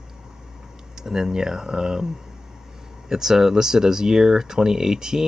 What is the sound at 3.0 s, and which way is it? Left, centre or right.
Speech, centre.